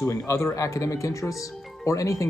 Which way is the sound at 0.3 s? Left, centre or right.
Left.